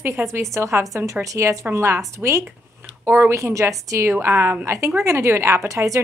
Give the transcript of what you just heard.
Because we still have some tortillas from last week, or we can just do, I think we're going to do an appetizer.